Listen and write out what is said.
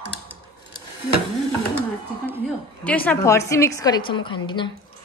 त्यसमा फर्सी मिक्स गरेको छ, म खाँदिनँ।